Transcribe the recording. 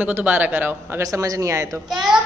मेरे को दोबारा कराओ अगर समझ नहीं आए तो।